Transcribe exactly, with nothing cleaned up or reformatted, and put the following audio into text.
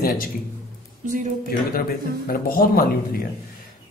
हैं एच की? Zero. Zero की तरफ भेजते हैं। मैंने बहुत माइन्यूट लिया है।